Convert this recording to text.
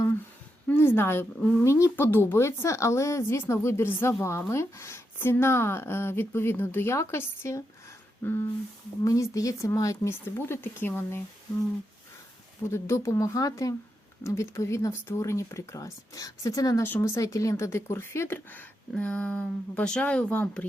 Не знаю, мені подобається, але, звісно, вибір за вами. Ціна відповідно до якості. Мені здається, мають місце бути такі вони. Будуть допомагати відповідно в створенні прикрас. Все це на нашому сайті Лента Декор Фетр. Бажаю вам приємного.